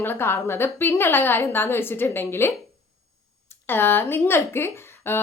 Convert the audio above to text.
നിങ്ങൾ കാണുന്നത്. പിന്നെയുള്ള കാര്യം എന്താണെന്ന് വെച്ചിട്ടുണ്ടെങ്കിൽ നിങ്ങൾക്ക്